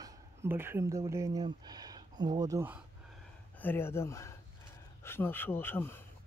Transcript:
Большим давлением воду рядом с насосом.